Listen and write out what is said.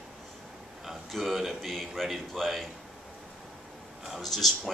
good, at being ready to play. I was disappointed.